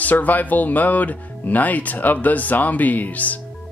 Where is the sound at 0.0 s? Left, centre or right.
Left.